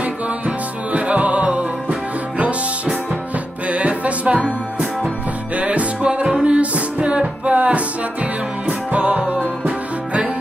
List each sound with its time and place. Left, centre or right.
0.0 s music: right
3.6 s music: right
5.6 s music: right